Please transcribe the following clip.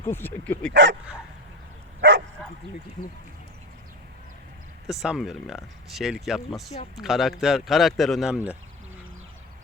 Olacak köpekten. Gidiyor gene. De sanmıyorum yani. Şeylik yapmaz. Hiç yapmıyor. Karakter önemli.